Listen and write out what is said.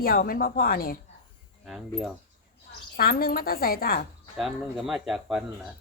ดียวแม่นบ่พ่อนี่ หางเดียว 31มาแตาใส่จ้ะ 31ก็มาจากฝันล่ะ